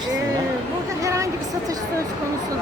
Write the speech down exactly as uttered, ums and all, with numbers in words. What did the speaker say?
Ee, burada herhangi bir satış söz konusu.